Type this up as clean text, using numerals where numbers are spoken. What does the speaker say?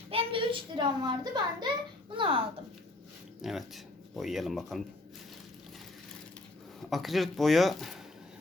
Benim de 3 liram vardı. Ben de bunu aldım. Evet. Boyayalım bakalım. Akrilik boya.